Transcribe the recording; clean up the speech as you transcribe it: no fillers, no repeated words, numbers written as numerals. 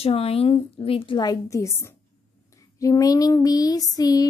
Join with like this. Remaining B, C,